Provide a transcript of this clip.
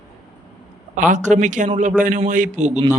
ആക്രമിക്കാനുള്ള പ്ലാനുമായി പോകുന്ന.